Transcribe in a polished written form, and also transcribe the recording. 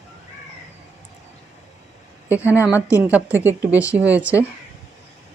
এখানে আমার 3 কাপ থেকে একটু বেশি হয়েছে।